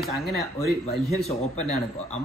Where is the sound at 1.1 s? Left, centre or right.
Left.